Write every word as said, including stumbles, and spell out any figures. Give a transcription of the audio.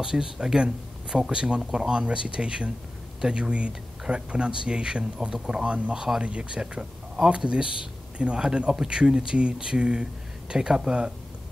Again, focusing on Quran recitation, tajweed, correct pronunciation of the Quran, makharij, et cetera. After this, you know, I had an opportunity to take up a